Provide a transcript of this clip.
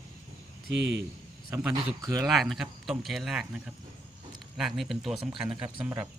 ที่สำคัญที่สุดคือรากนะครับ ต้องใช้รากนะครับ รากนี่เป็นตัวสำคัญนะครับสำหรับ